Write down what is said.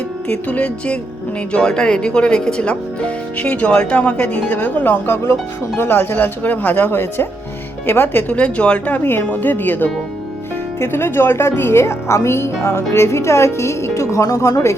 তেঁতুলের যে মানে জলটা রেডি করে রেখেছিলাম সেই জলটা আমাকে দিয়ে দিতে হবে। দেখো লঙ্কাগুলো খুব সুন্দর লালচে লালচে করে ভাজা হয়েছে। এবার তেঁতুলের জলটা আমি এর মধ্যে দিয়ে দেবো। তেঁতুলের জলটা দিয়ে আমি গ্রেভিটা আর কি একটু ঘন ঘন রেখে।